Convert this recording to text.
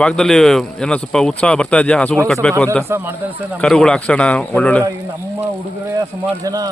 ಭಾಗದಲ್ಲಿ ಏನೋ ಸ್ವಲ್ಪ ಉತ್ಸಾಹ ಬರ್ತಾ ಇದೆಯಾ ಹಸುಗಳು ಕಟ್ಟಬೇಕು ಅಂತ? ಸರ್, ಮಾಡ್ತಾರೆ ಸರ್. ಕರುಗಳು ಹಾಕ್ಸೋಣ ಒಳ್ಳೊಳ್ಳೆ. ಈಗ ನಮ್ಮ ಹುಡುಗರೇ ಸುಮಾರು ಜನ.